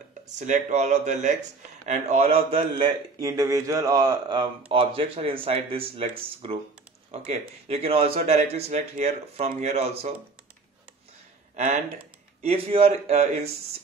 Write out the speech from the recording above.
Select all of the legs, and all of the individual objects are inside this legs group. Okay, you can also directly select here from here also. And if you are in